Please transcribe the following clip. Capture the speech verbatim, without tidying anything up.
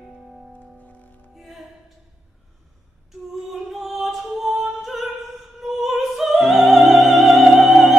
Yet do not wonder, nor